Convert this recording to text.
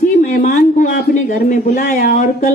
मेहमान को आपने घर में बुलाया और कल।